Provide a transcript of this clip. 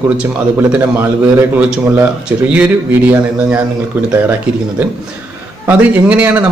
കുറിച്ചും അതുപോലെ തന്നെ മാൽവെയറെ കുറിച്ചുമുള്ള ചെറിയൊരു വീഡിയോ ആണ് ഇന്ന് ഞാൻ നിങ്ങൾക്ക് വേണ്ടി തയ്യാറാക്കിയിരിക്കുന്നത്. അത് എങ്ങനെയാണ്